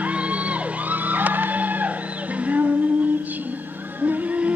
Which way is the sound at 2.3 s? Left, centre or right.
Right.